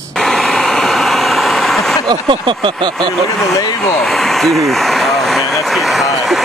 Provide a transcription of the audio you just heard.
Dude, look at the label. Dude. Oh man, that's getting hot.